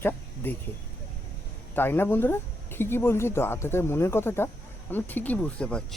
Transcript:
দেখে, তাই না বন্ধুরা? ঠিকই বলছি তো? আপনাদের মনের কথাটা আমি ঠিকই বুঝতে পারছি।